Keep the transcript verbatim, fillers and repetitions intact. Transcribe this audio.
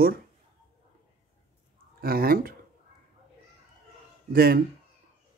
And then.